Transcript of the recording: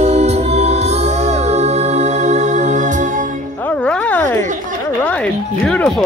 All right, beautiful.